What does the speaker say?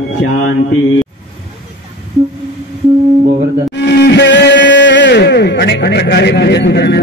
शांती. गोवर्धन अनेक प्रकारे पूजन करण्यात.